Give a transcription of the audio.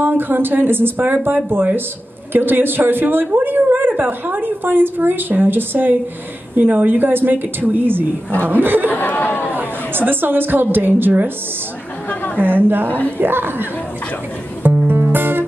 Content is inspired by boys. Guilty as charged. People are like, what do you write about? How do you find inspiration? I just say, you know, you guys make it too easy. So this song is called Dangerous, and yeah.